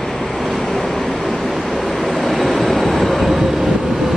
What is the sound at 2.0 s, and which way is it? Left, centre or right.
Vehicle, centre.